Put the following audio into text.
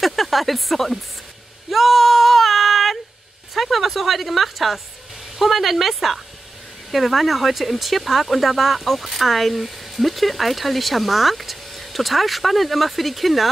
als sonst. Johann! Zeig mal, was du heute gemacht hast. Hol mal dein Messer. Ja, wir waren ja heute im Tierpark und da war auch ein mittelalterlicher Markt. Total spannend immer für die Kinder.